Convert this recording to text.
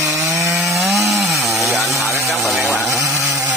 Bây giờ anh thợ cắt góc rồi nha các bạn.